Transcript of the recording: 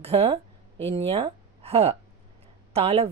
ఘ, ఇన్య, హ.